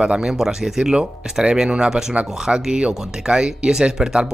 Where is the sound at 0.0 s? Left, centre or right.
Right.